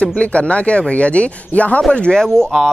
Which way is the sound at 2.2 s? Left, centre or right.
Centre.